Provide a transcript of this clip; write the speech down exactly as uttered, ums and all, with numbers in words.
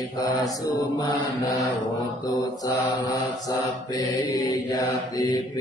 กาสุมานาโหตุสหสัพเพยติ